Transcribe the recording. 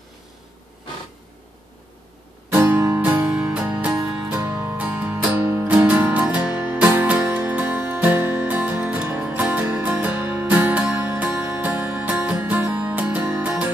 (no speech)